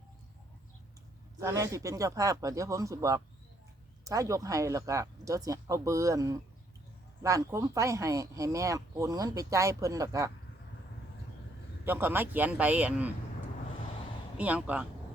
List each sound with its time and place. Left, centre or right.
1.4 s speech: centre
11.9 s speech: centre
14.3 s speech: centre